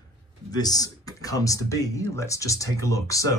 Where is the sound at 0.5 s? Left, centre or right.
Centre.